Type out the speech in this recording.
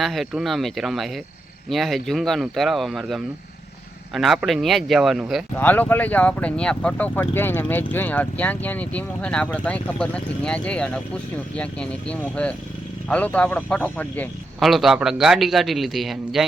ત્યાં હે ટુર્નામેન્ટ રમાય છે, ત્યાં હે ઝુંગાનું તળાવ અમારા ગામનું, અને આપણે ત્યાં જ જવાનું છે. તો હાલો કલે જાવ, આપણે ત્યાં ફટોફટ જઈને મેચ જોઈએ. ક્યાં ક્યાંની ટીમો છે ને આપણે કંઈ ખબર નથી, ત્યાં જઈ અને પૂછ્યું ક્યાં ક્યાંની ટીમો છે. હાલો તો આપણે ફટોફટ જઈએ. હાલો તો આપણે ગાડી કાઢી લીધી છે ને. જઈ.